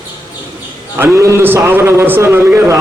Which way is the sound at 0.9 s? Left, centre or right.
Right.